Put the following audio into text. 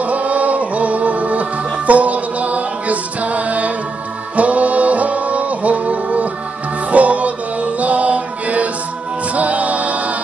Oh, for the longest time. Oh, for the longest time.